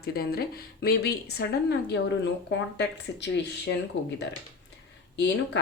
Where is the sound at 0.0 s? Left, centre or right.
Left.